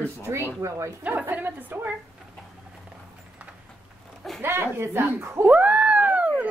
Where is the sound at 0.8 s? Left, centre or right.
Right.